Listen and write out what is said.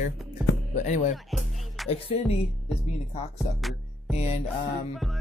But anyway, Xfinity is being a cocksucker, and.